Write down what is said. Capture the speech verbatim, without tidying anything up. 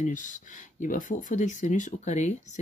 Sinus، يبقى فوق فضل sinus au carré.